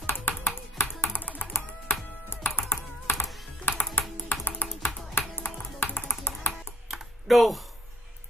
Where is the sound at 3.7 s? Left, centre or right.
Left.